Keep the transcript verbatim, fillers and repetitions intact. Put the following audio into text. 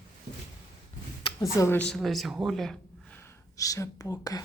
Залишились голі ще поки.